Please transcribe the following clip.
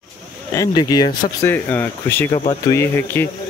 And देखिए, सबसे खुशी का बात तो ये है कि।